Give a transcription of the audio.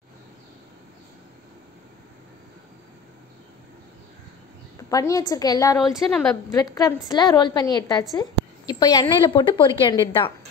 பண்ணி வச்சுருக்க எல்லா ரோல்ஸும் நம்ம பிரெட் க்ரம்ஸில் ரோல் பண்ணி எடுத்தாச்சு. இப்போ எண்ணெயில் போட்டு பொரிக்க வேண்டியது தான்.